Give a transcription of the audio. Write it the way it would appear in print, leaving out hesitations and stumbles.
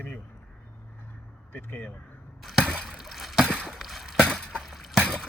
Сім'ю. Під Києвом.